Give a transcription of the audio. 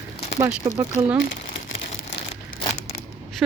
Başka bakalım.